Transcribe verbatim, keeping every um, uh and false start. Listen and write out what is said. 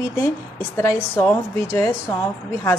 दें। इस तरह ये सौंफ भी जो है, सौंफ भी।